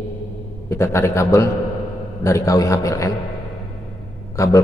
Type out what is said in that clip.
Kita tarik kabel dari KWH PLN. Kabel.